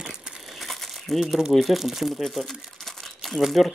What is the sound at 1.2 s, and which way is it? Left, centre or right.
Speech, centre.